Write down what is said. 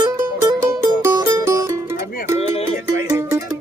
(no speech)